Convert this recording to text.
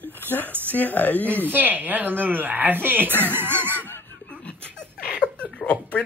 ¿Qué haces ahí? ¿En serio? ¿Cuando lo haces? Rompe.